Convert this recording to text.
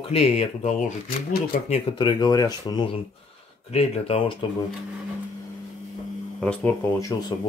Клей я туда ложить не буду, как некоторые говорят, что нужен клей для того, чтобы раствор получился.